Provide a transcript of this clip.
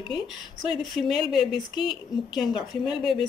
So ఇది female బేబీస్కి, ముఖ్యంగా female babies.